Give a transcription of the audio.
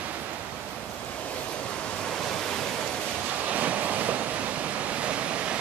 (no speech)